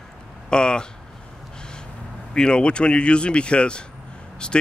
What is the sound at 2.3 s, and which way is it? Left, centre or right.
Speech, centre.